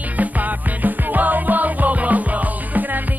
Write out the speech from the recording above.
Department. Whoa, whoa, whoa, whoa, whoa. She's looking at me.